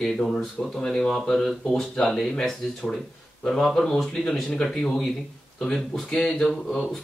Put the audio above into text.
Donors को, तो मैंने वहाँ पर पोस्ट डाले, मैसेजेस छोड़े, पर वहाँ पर मोस्टली डोनेशन इकट्ठी हो गई थी। तो फिर उसके जब उस।